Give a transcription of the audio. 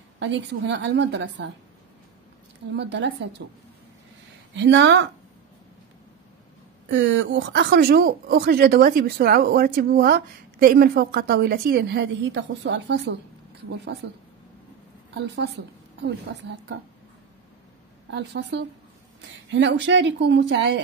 غادي نكتب هنا المدرسة، المدرسة. هنا أخرج أدواتي بسرعة وأرتبها دائما فوق طاولتي، لأن هذه تخص الفصل. اكتبوا الفصل، الفصل أو الفصل هكا، الفصل. هنا أشارك.